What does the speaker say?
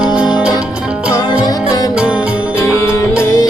పడక నుండి.